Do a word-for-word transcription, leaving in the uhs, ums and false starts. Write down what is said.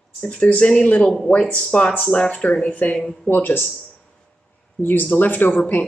If there's any little white spots left or anything, we'll just use the leftover paint.